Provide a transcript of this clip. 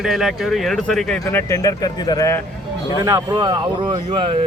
ಇಲಾಖೆಯವರು ಎರಡು ಸರಿ ಇದನ್ನ ಟೆಂಡರ್ ಕರೆದಿದ್ದಾರೆ. ಇದನ್ನ ಅಪ್ರೂವ್ ಅವರು.